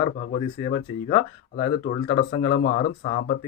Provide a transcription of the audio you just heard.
ഭഗവതി സേവ ചെയ്യുക. അതായത് തൊഴിൽ തടസ്സങ്ങൾ മാറും, സാമ്പത്തിക.